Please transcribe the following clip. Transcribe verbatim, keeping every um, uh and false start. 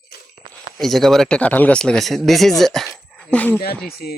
এই জায়গা আবার একটা কাঁঠাল গাছ লাগাইছে। This is That is.